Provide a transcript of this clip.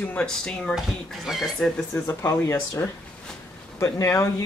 Too much steam or heat, because like I said, this is a polyester. But now you